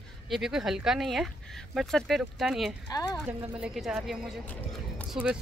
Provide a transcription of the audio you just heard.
ये भी कोई हल्का नहीं है, बट सर पे रुकता नहीं है। जंगल में लेके जा रही है मुझे सुबह।